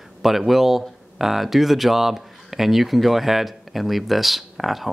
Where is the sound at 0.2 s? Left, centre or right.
Centre.